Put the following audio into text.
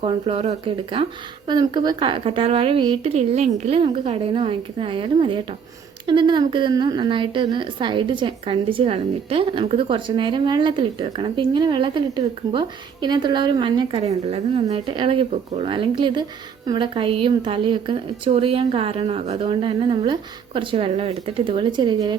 കോൺഫ്ലോറോ ഒക്കെ എടുക്കാം. അപ്പോൾ നമുക്കിപ്പോൾ കറ്റാർവാഴ വീട്ടിലില്ലെങ്കിൽ നമുക്ക് കടയിൽ നിന്ന് വാങ്ങിക്കുന്നതായാലും മതി കേട്ടോ. എന്നിട്ട് നമുക്കിതൊന്ന് നന്നായിട്ട് ഒന്ന് സൈഡ് കണ്ടിച്ച് കളഞ്ഞിട്ട് നമുക്കിത് കുറച്ച് നേരം വെള്ളത്തിലിട്ട് വെക്കണം. അപ്പോൾ ഇങ്ങനെ വെള്ളത്തിലിട്ട് വെക്കുമ്പോൾ ഇതിനകത്തുള്ള ഒരു മഞ്ഞക്കറയുണ്ടല്ലോ, അത് നന്നായിട്ട് ഇളകി പൊക്കോളും. അല്ലെങ്കിൽ ഇത് നമ്മുടെ കൈയും തലയൊക്കെ ചൊറിയാൻ കാരണമാകും. അതുകൊണ്ട് തന്നെ നമ്മൾ കുറച്ച് വെള്ളം എടുത്തിട്ട് ഇതുപോലെ ചെറിയ ചെറിയ